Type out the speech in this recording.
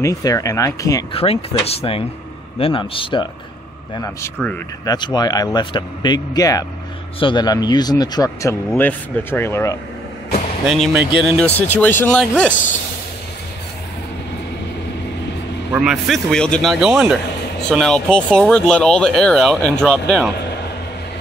Underneath there and I can't crank this thing, then I'm stuck. Then I'm screwed. That's why I left a big gap so that I'm using the truck to lift the trailer up. Then you may get into a situation like this, where my fifth wheel did not go under. So now I'll pull forward, let all the air out, and drop down.